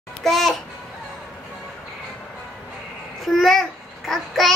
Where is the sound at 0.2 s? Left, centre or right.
Centre.